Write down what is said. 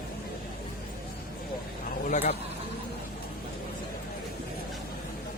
เอาละครับ